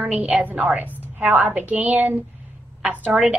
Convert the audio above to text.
Journey as an artist, how I began. I started